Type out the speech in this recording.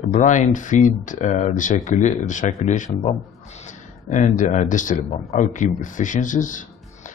Brine feed recirculation pump and distillate pump. I will keep efficiencies.